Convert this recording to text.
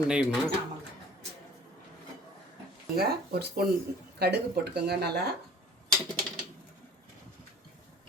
நெய்மா? ஆமாங்க. ஒரு ஸ்பூன் கடுகு போட்டுக்கோங்க நல்லா.